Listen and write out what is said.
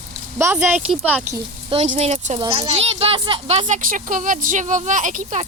Baza ekipaki. To będzie najlepsza baza. Nie, baza krzakowa, drzewowa, ekipa.